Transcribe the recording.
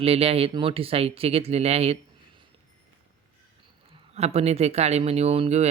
आहेत, मोठी साईजचे घेतलेले आहेत. आपण इथे काळे मणी ओवून घेऊया.